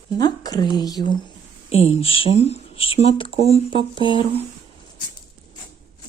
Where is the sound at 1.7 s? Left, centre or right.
Left.